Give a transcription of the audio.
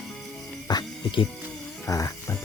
ไป พี่กิฟพา